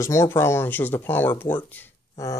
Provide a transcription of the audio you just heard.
There's more problem, it's just the power board.